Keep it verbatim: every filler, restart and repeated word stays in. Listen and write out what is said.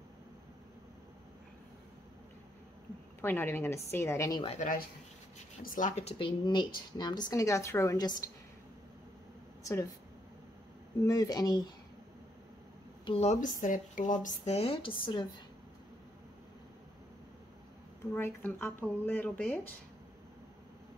Probably not even gonna see that anyway, but I, I just like it to be neat. Now I'm just gonna go through and just sort of move any blobs that are blobs there, just sort of break them up a little bit.